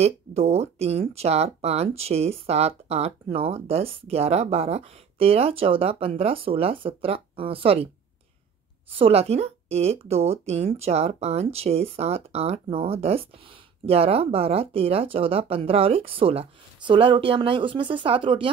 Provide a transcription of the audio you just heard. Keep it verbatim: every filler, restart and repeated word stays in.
एक दो तीन चार पाँच छः सात आठ नौ दस ग्यारह बारह तेरह चौदह पंद्रह सोलह सत्रह, सॉरी सोलह थी ना, एक दो तीन चार पाँच छः सात आठ नौ दस ग्यारह बारह तेरह चौदह पंद्रह और एक सोलह, सोलह रोटियां बनाई। उसमें से सात रोटियां।